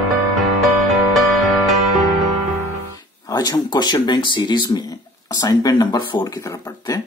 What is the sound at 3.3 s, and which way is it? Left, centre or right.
Speech, left.